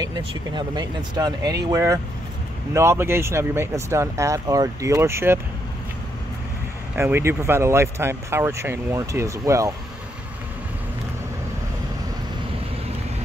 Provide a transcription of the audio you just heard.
Maintenance, you can have the maintenance done anywhere. No obligation to have your maintenance done at our dealership. And we do provide a lifetime powertrain warranty as well.